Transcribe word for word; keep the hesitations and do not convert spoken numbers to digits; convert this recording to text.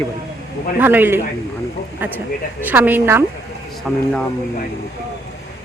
ভানুইলি। আচ্ছা, স্বামীর নাম? স্বামীর নাম।